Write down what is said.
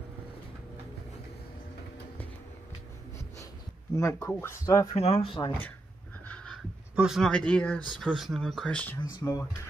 Like cool stuff, who knows, like personal ideas, personal questions, more.